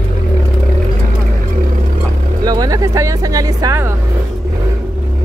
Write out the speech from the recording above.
Lo bueno es que está bien señalizado.